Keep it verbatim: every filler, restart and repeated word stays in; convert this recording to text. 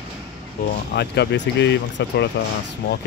तो आज का बेसिकली मकसद थोड़ा सा स्मॉग।